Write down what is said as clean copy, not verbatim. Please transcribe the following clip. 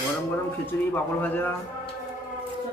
গরম গরম খিচুড়ি, পাঁপড় ভাজা।